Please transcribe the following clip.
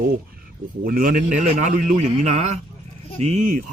โอ้โหเนื้อเน้นๆเลยนะลุยๆอย่างนี้นะ นี่